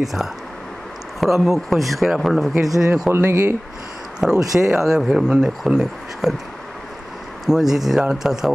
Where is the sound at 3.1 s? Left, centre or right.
Right.